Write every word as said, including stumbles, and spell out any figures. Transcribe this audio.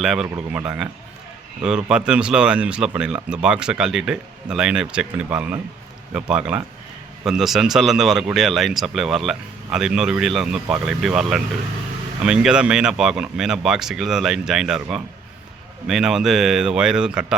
Labour கொடுக்க மாட்டாங்க. ஒரு பத்து நிமிஷத்தில், ஒரு அஞ்சு நிமிஷத்தில் பண்ணிடலாம். இந்த பாக்ஸை கழட்டிட்டு இந்த லைனை செக் பண்ணி பாருங்க. இப்போ பார்க்கலாம். இப்போ இந்த சென்சார்லேருந்து வரக்கூடிய லைன் சப்ளை வரல. அது இன்னொரு வீடியோவில் வந்து பார்க்கலாம், எப்படி வரலன்ட்டு. நம்ம இங்கே தான் மெயினாக பார்க்கணும். மெயினாக பாக்ஸுக்கு தான் லைன் ஜாயிண்டாக இருக்கும். மெயினாக வந்து இது ஒயர் எதுவும் கட்டாக.